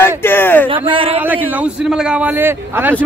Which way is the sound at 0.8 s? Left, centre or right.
Right.